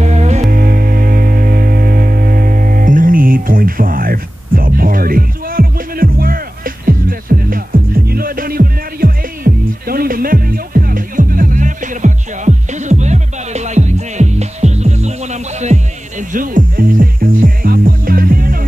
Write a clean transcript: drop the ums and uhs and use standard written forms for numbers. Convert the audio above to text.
98.5 The Party. To all the women in the world, especially her. You know it don't even matter your age, don't even matter your color. Your color, I forget about y'all. This is for everybody to like to dance. Just listen to what I'm saying and do it and take a chance. I put my hand on.